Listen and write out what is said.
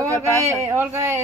Olga.